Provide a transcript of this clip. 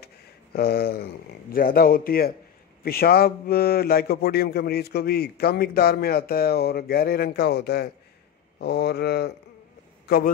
ज़्यादा होती है। पेशाब लाइकोपोडियम के मरीज़ को भी कम मिकदार में आता है और गहरे रंग का होता है और कब्ज़।